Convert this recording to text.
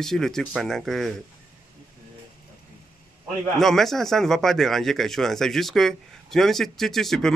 Sur le truc pendant que. On y va. Non, mais ça ne va pas déranger quelque chose, hein. C'est juste que même si tu supprimes.